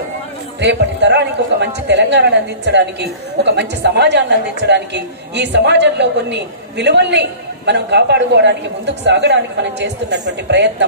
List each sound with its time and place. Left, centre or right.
0.6 s a man's voice: right